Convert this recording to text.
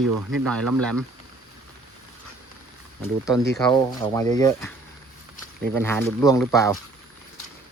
อยู่นิดหน่อยล้ำแหลม มาดูต้นที่เขาออกมาเยอะๆ มีปัญหาหลุดร่วงหรือเปล่า